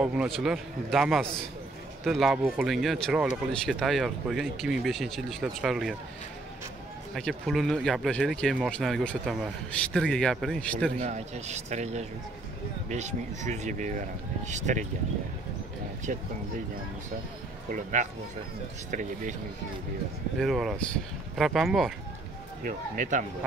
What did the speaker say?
Obunachilar, Damas labo qilingan, chiroyli qilib ishga tayyor qilib qo'ygan, 2005-yilda ishlab chiqarilgan. Aka, pulini gaplashaylik, keyin mashinani ko'rsataman. Shtirga gapiring, shtir. Pulini aka, shtiriga shu 5300 ga beraveramiz. Shtiriga. Ketdim degan bo'lsa, puli naqd bo'lsa, shtiriga 5300 ga beraveramiz. Berib yuborasiz. Propan bor? Yo'q, metan bor.